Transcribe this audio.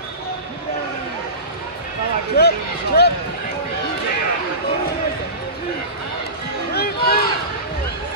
Trip, trip. 3 feet.